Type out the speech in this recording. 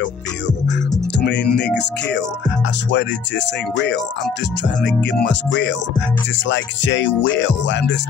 Battlefield. Too many niggas killed. I swear this just ain't real. I'm just trying to get my skrill, just like Jay Will. I'm just